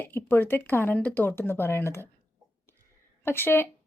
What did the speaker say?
ഇപ്പോഴത്തെ current thought എന്ന് പറയുന്നത്. പക്ഷേ